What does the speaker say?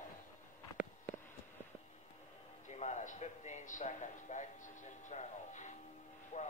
T minus 15 seconds. Guidance is internal. 12.